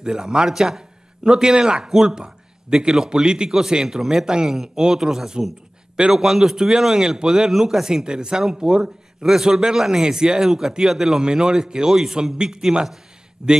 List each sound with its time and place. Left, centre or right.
0.0 s a man's voice: centre